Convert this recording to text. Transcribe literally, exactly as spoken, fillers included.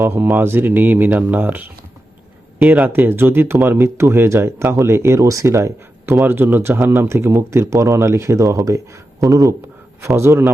আল্লাহুম্মা আজিরনি মিনান নার। এ রাতে যদি তোমার মৃত্যু হয়ে যায়, তাহলে এর ওসিলায় তোমার জন্য জাহান্নাম থেকে মুক্তির পরোয়ানা লিখে দেওয়া হবে। অনুরূপ ফজর।